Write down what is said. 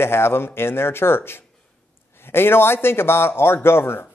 To have them in their church. And I think about our governor.